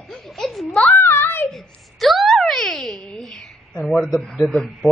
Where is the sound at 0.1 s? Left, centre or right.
Centre.